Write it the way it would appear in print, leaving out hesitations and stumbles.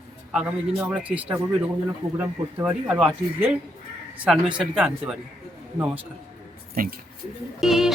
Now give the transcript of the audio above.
আগামী দিনে আমরা চেষ্টা করবো এরকম যেন প্রোগ্রাম করতে পারি, আরও আর্টিস্টদের সানমেসারিতে আনতে পারি। নমস্কার। Thank you.